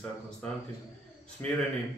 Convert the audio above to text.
Car Konstantin smireni.